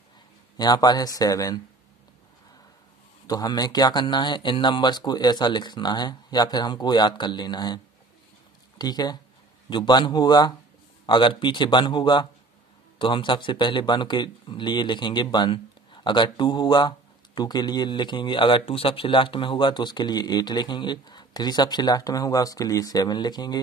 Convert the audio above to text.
यहाँ पर है 7। तो हमें क्या करना है, इन नंबर्स को ऐसा लिखना है या फिर हमको याद कर लेना है। ठीक है, जो 1 होगा, अगर पीछे 1 होगा तो हम सबसे पहले 1 के लिए लिखेंगे 1, अगर 2 होगा 2 के लिए लिखेंगे, अगर 2 सबसे लास्ट में होगा तो उसके लिए 8 लिखेंगे, 3 सबसे लास्ट में होगा उसके लिए 7 लिखेंगे।